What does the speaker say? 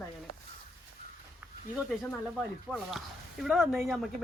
ഇത് അത്യാവശ്യം നല്ല വലിപ്പമുള്ളതാണ്. ഇവിടെ വന്നു കഴിഞ്ഞാൽ നമുക്ക്.